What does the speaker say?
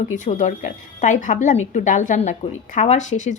কিছু দরকার। তাই ভাবলাম একটু ডাল রান্না করি। খাওয়ার শেষে।